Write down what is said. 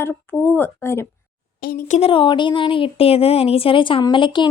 പൂവ് വരും. എനിക്കിത് റോഡിൽ നിന്നാണ് കിട്ടിയത്. എനിക്ക് ചെറിയ ചമ്മലൊക്കെ.